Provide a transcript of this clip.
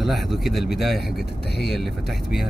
لاحظوا كده البداية حقت التحية اللي فتحت بيها.